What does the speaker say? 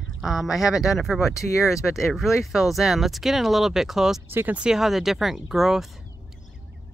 I haven't done it for about 2 years, but it really fills in. Let's get in a little bit close so you can see how the different growth.